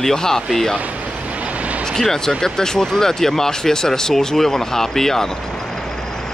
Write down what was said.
A HP-ját. És 92-es volt, lehet ilyen másfélszeres szorzója van a HP-jának.